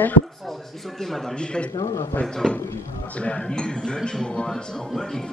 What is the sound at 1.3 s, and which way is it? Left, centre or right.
A man's voice, left.